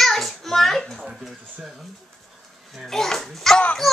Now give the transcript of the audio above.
Now it's my turn.